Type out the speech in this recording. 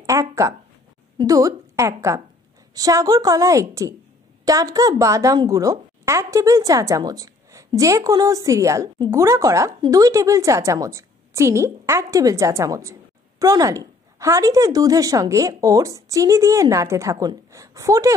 1 cup, দুধ 1 cup, সাগর কলা একটি, টাটকা বাদাম গুঁড়ো 1 টেবিল চা চামচ, যে কোনো সিরিয়াল গুঁড়া করা 2 টেবিল চা চামচ, চিনি 1 টেবিল চা চামচ। প্রণালী: হাঁড়িতে দুধের সঙ্গে ওটস, চিনি দিয়ে নাড়তে থাকুন। ফুটে।